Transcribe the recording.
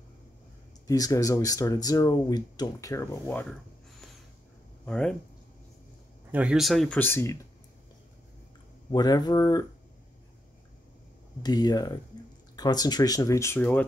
These guys always start at 0. We don't care about water. All right. Now here's how you proceed. Whatever the concentration of H3O at